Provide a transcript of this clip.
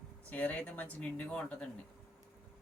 చీర అయితే మంచి నిండుగా ఉంటుందండి.